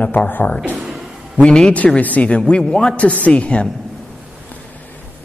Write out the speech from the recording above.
Up our heart. We need to receive Him. We want to see Him.